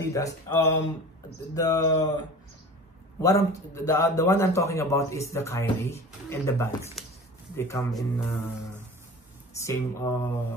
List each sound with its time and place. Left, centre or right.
0.0 s a man's voice: centre
7.0 s a sound: centre
7.5 s a man's voice: centre
9.6 s a man's voice: centre